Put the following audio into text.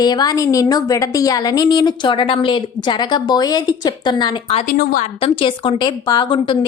దేవాని నిన్ను విడదీయాలని నేను చూడడం లేదు, జరగబోయేది చెప్తున్నాను, అది నువ్వు అర్థం చేసుకుంటే బాగుంటుంది.